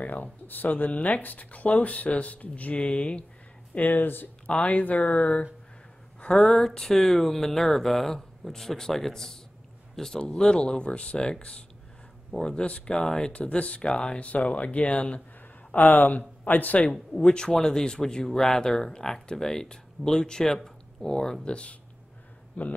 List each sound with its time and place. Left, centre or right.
0.0 s speech: left
3.7 s speech: left
6.2 s speech: centre
15.7 s speech: left
17.1 s speech: centre